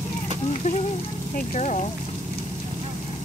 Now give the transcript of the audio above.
Hey, girl.